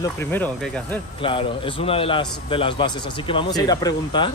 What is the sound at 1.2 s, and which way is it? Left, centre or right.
A man's voice, centre.